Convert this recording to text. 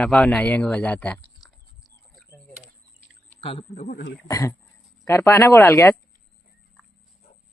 पाहुणा यंग जाता. कर पाना गोळाल गॅस.